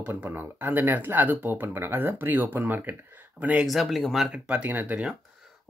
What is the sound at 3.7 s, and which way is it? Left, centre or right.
Speech, centre.